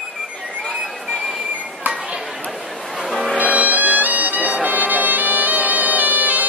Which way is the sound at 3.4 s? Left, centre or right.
Right.